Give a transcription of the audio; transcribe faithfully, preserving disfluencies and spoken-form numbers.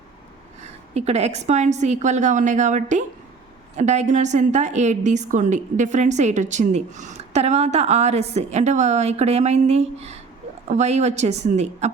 ఇక్కడ X points ఈక్వల్గా ఉన్నాయి కాబట్టి డయాగ్నల్స్ ఎంత? ఎయిట్ తీసుకోండి. డిఫరెన్స్ ఎయిట్ వచ్చింది. తర్వాత ఆర్ఎస్ అంటే ఇక్కడ ఏమైంది? వై వచ్చేసింది.